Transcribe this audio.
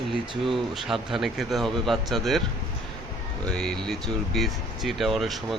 লিচু সাবধানে খেতে হবে বাচ্চাদের। ওই লিচুর বীজটা অনেক সময়।